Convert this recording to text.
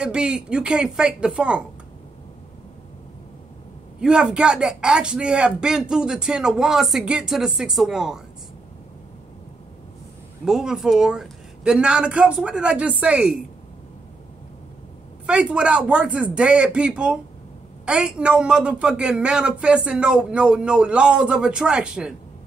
Be, you can't fake the funk. You have got to actually have been through the Ten of Wands to get to the Six of Wands. Moving forward. The Nine of Cups, what did I just say? Faith without works is dead, people. Ain't no motherfucking manifesting, no laws of attraction.